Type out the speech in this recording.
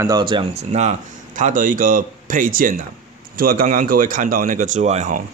看到这样子，那它的一个配件啊，除了刚刚各位看到那个之外，哈。